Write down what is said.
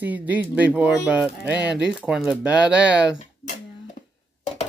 These before, but man, these coins look badass. Yeah.